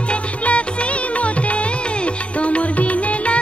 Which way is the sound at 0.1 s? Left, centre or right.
Left.